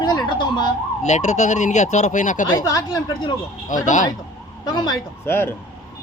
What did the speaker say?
Letter ತಗೊಂಬ. Letter ತಂದ್ರೆ ನಿನಗೆ 10,000 ಫೈನ್ ಹಾಕೋದು. ಆಯ್ತು, ಹಾಕ್ಲಿ, ನಾನು ಕಟ್ತೀನಿ ಹೋಗು. ಹೌದಾ? ತಗೊಂಬ, ಆಯ್ತು, ತಗೊಂಬ, ಆಯ್ತು. ಸರ್.